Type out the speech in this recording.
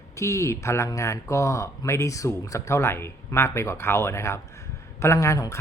ที่พลังงานก็ไม่ได้สูงสักเท่าไหร่มากไปกว่าเขานะครับ พลังงานของ